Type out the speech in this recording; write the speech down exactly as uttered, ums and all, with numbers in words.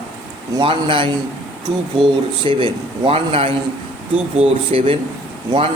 One nine two four seven, one nine two four seven, one.